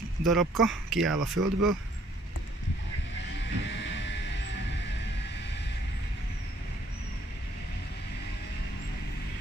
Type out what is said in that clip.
Darabka kiáll a földből.